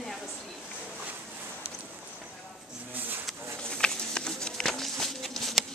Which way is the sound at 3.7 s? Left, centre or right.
Left.